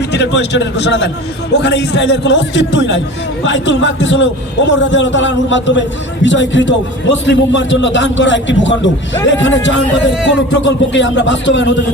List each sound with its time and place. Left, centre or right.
0.1 s a man's voice: left